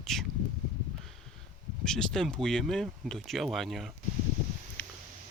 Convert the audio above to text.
Przystępujemy do działania.